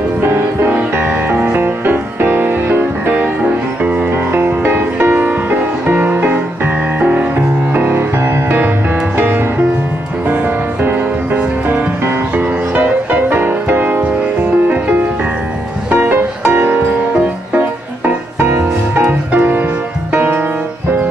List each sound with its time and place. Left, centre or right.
0.2 s music: right
4.1 s music: right
12.1 s music: right
15.9 s music: right
17.6 s music: right